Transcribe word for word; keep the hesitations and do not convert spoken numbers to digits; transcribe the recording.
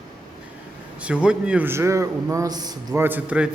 Сьогодні вже у нас двадцять третє.